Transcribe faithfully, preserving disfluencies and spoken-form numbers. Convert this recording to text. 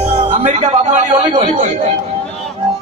America ବାବୁଆଳି ଗଲେ।